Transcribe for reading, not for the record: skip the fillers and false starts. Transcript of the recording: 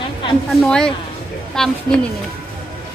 อันน้อย ตามนี่นี่นี่